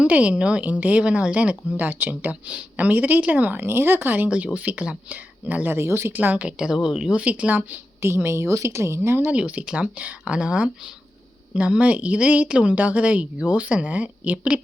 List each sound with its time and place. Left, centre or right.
0.0 s a woman's voice: right
3.6 s speech: right
4.5 s a woman's voice: right
5.7 s speech: right
6.3 s speech: right
8.0 s speech: right
9.3 s speech: right
11.8 s a woman's voice: right